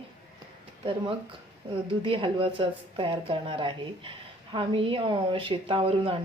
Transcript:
तर मग दुधी हलवाचाच तयार करणार आहे. हा मी शेतावरून.